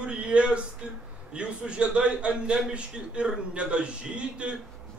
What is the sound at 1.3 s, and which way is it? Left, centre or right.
A man's voice, right.